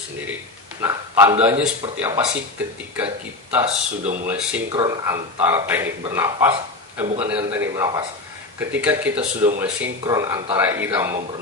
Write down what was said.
Sendiri. Nah, tandanya seperti apa sih ketika kita sudah mulai sinkron antara teknik bernapas, bukan dengan teknik bernapas, ketika kita sudah mulai sinkron antara irama.